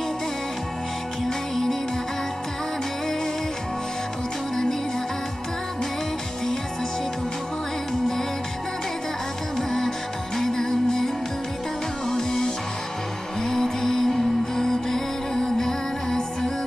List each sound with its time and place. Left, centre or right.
1.5 s music: centre
9.6 s music: centre
12.1 s music: centre